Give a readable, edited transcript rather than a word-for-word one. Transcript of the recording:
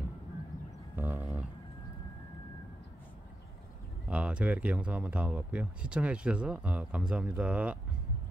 제가 이렇게 영상 한번 담아봤고요. 시청해 주셔서 감사합니다.